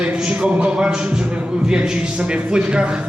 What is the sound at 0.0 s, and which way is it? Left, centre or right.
A man's voice, right.